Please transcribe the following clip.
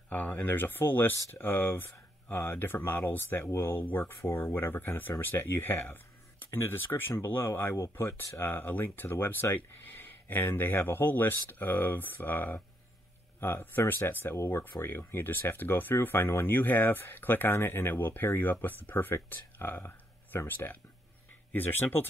And there's a full list of different models that will work for whatever kind of thermostat you have. In the description below, I will put a link to the website, and they have a whole list of thermostats that will work for you. You just have to go through, find the one you have, click on it, and it will pair you up with the perfect thermostat. These are simple to